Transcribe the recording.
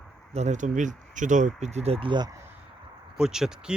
Даний автомобіль чудово підійде для початків.